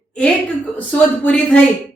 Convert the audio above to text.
એક શોધ પૂરી થઈ.